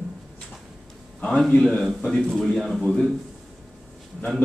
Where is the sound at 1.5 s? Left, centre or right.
Centre.